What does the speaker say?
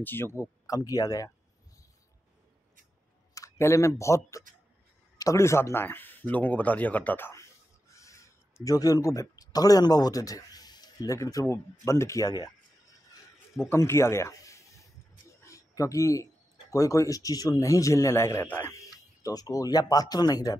चीज़ों को कम किया गया। पहले मैं बहुत तगड़ी साधनाएं लोगों को बता दिया करता था, जो कि उनको तगड़े अनुभव होते थे, लेकिन फिर वो बंद किया गया, वो कम किया गया, क्योंकि कोई कोई इस चीज़ को नहीं झेलने लायक रहता है, तो उसको या पात्र नहीं रहता।